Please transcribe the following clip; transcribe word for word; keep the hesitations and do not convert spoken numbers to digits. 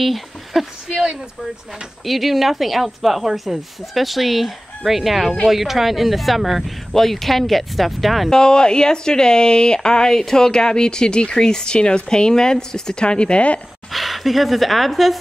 Stealing his bird's nest. You do nothing else but horses, especially right now while you're trying in the summer, while you can get stuff done. So yesterday I told Gabby to decrease Chino's pain meds just a tiny bit because his abscess